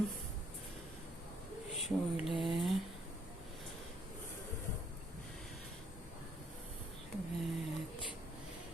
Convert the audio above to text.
Şöyle. Evet.